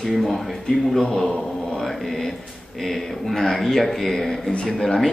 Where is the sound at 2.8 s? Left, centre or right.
Centre.